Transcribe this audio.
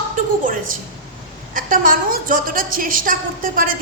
সবটুকু করেছি। একটা মানুষ যতটা চেষ্টা করতে পারে।